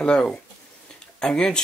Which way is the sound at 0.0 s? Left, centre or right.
Centre.